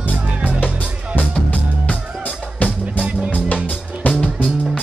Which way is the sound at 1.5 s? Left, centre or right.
Left.